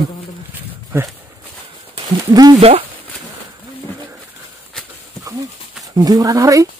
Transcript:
Ndi, Mbah? Ndi ora narik?